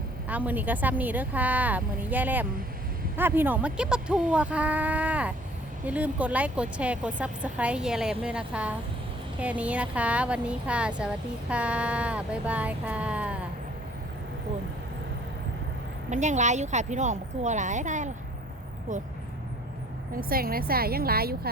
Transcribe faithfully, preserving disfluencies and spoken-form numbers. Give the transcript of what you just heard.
เอามื้อนี้ก็ซ้ำนี่เด้อค่ะ มื้อนี้ยายแหลมพาพี่น้องมาเก็บบักถั่วค่ะ อย่าลืมกดไลค์ กดแชร์ กด subscribe ยายแหลมด้วยนะคะ แค่นี้นะคะ วันนี้ค่ะ สวัสดีค่ะ บ๊ายบายค่ะ คุณ มันยังหลายอยู่ค่ะ พี่น้องบักถั่วหลายได้ คุณ ยังแสงยังสายยังหลายอยู่ค่ะ